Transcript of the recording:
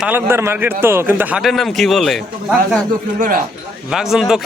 Talukdar market তো, কিন্তু হাটের নাম কি বলে? বাগজন।